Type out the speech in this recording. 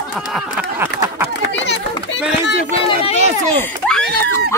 Pero ese fue gustoso.